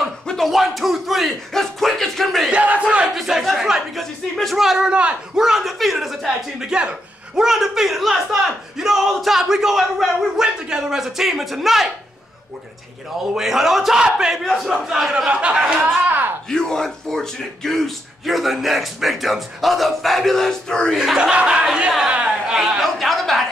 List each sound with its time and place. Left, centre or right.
0.3 s speech: centre
2.5 s battle cry: right
3.2 s speech: centre
3.9 s speech: centre
13.3 s speech: centre
14.4 s speech: centre
15.9 s speech: right
16.4 s speech: centre
20.9 s speech: centre
21.2 s speech: centre
22.1 s a sound: centre
22.8 s a sound: centre